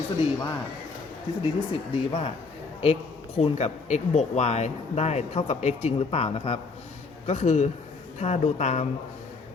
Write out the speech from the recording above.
ฤษฎีว่าทฤษฎีที่ 10 ดีว่า x คูณกับ x บวก y ได้เท่ากับ x จริงหรือเปล่านะครับ ก็คือถ้าดูตาม